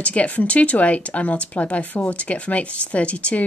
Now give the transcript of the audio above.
To get from 2 to 8, I multiply by 4. To get from 8 to 32,